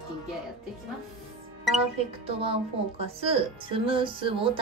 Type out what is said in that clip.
スキンケアやっていきます。パーフェクトワンフォーカススムースウォータ